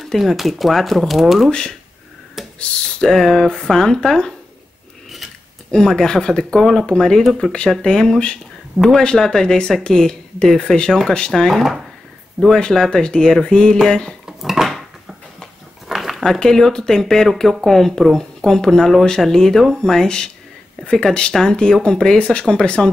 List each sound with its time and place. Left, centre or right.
0.0 s speech: centre
1.5 s speech: centre
2.4 s computer keyboard: centre
3.1 s speech: centre
5.7 s speech: centre
7.8 s speech: centre
8.8 s speech: centre
9.2 s speech: centre
12.4 s speech: right
12.7 s speech: centre
14.2 s dishes: centre
15.9 s a sound: centre
16.3 s speech: centre